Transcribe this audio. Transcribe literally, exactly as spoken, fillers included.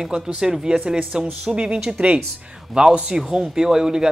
Enquanto servia a seleção sub vinte e três. Walce rompeu aí o ligamento.